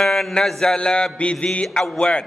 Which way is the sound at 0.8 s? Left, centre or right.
Centre.